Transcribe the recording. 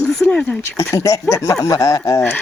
Yıldızı nereden çıktı? Nerede mama?